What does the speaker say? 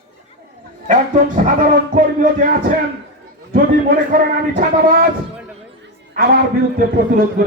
একজন সাধারণ কর্মীও যে আছেন, যদি মনে করেন আমি চাঁদাবাজ, আমার বিরুদ্ধে প্রতিরোধ।